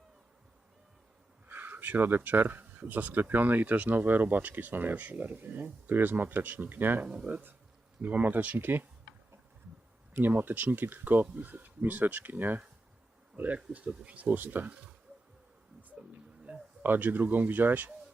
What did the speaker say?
Środek czerw zasklepiony i też nowe robaczki są już. Larwy, no. Tu jest matecznik, nie? Dwa nawet. Dwa mateczniki? Nie mateczniki, tylko Miseczki. No. miseczki, nie? Ale jak puste, to wszystko. Puste. Nic tam nie ma, nie? A gdzie drugą widziałeś?